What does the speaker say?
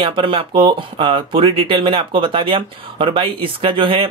यहाँ पर मैं आपको पूरी डिटेल मैंने आपको बता दिया। और भाई इसका जो है